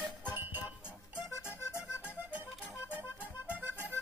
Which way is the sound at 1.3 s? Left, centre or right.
Left.